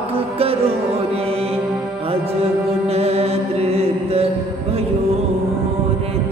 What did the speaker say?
करो रे, अजहु न तृप्त भयो रे।